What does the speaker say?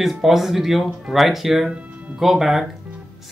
Please pause this video right here, go back,